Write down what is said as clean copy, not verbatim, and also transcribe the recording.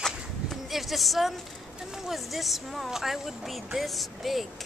If the sun was this small, I would be this big.